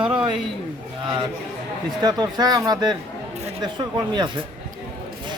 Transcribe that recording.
ধরো এই তিস্তা তোর্সায় আমাদের 100-150 কর্মী আছে।